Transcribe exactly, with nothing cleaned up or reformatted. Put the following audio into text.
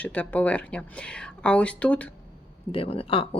Поверхня. А ось тут, де вони? А,